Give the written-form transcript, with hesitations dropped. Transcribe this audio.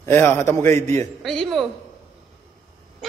E haha ta mũgeithie. Wairimũ.